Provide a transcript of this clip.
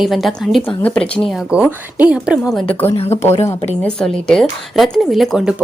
நீ வந்தா கண்டிப்பா அங்கே பிரச்சனையாகும், நீ அப்புறமா வந்துக்கோ, நாங்கள் போகிறோம் அப்படின்னு சொல்லிட்டு ரத்னவேலை கொண்டு.